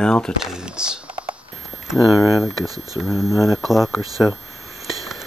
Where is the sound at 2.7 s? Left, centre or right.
Right.